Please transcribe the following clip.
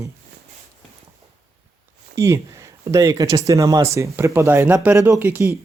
І деяка частина маси припадає на передок, який